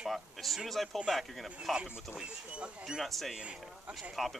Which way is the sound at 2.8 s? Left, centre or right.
Centre.